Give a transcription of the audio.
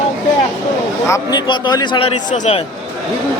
আপনি কত হলে ছাড়ার ইচ্ছা চায়?